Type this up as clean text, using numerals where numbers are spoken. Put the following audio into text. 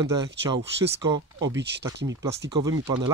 Będę chciał wszystko obić takimi plastikowymi panelami.